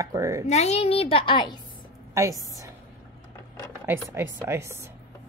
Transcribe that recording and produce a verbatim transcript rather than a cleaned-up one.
Backwards. Now you need the ice. Ice. Ice, ice, ice.